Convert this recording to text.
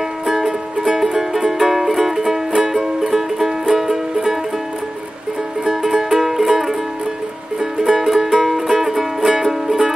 (no speech)